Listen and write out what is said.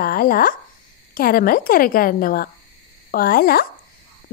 දාලා කැරමල් කරගන්නවා. ඔයාලා.